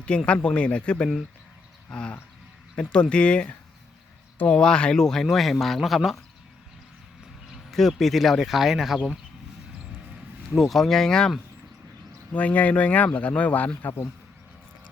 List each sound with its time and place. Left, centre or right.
0.1 s speech: centre
7.7 s speech: centre
10.5 s speech: centre
12.3 s speech: left